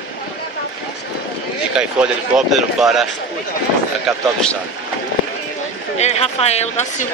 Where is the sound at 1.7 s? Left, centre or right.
Centre.